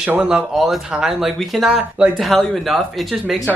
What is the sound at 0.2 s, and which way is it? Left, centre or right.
Speech, centre.